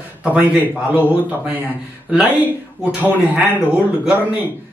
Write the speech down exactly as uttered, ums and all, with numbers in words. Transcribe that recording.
तपाईँकै पालो हो। तपाईँलाई उठाउने, ह्यान्ड होल्ड गर्ने।